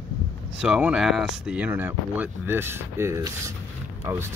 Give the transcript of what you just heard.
So I want to ask the internet what this is. I was